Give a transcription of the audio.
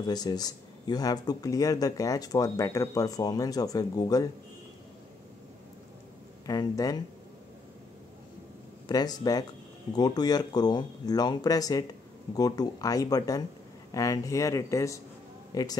Services. You have to clear the cache for better performance of your Google, and then press back, go to your Chrome, long press it, go to I button, and here it is. It